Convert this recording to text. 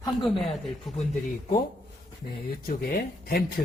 판금해야 될 부분들이 있고, 네, 이쪽에 덴트.